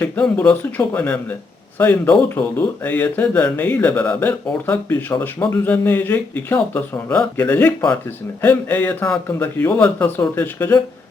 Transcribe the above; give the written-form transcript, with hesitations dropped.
Gerçekten burası çok önemli. Sayın Davutoğlu EYT Derneği ile beraber ortak bir çalışma düzenleyecek. 2 hafta sonra Gelecek Partisi'nin hem EYT hakkındaki yol haritası ortaya çıkacak.